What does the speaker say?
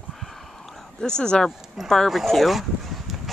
This is our barbecue.